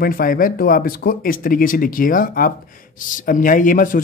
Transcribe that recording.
है, तो आप इसको इस तरीके से लिखिएगा। आप अब यहाँ ये मत सोचिए।